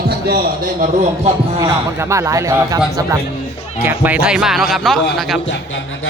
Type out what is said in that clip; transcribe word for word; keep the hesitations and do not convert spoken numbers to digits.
ท่านก็ได้มาร่วมทอดผ้า พี่น้องคนก็มาหลายแล้วนะครับสำหรับแขกไปไทยมาเนาะครับเนาะนะครับ รู้จักกันนะครับ